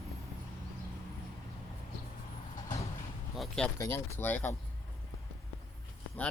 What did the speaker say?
ก็แคบก็ยังสวยครับ มา